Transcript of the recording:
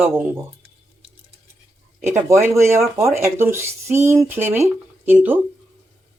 লবঙ্গ। এটা বয়েল হয়ে যাওয়ার পর একদম সিম ফ্লেমে কিন্তু।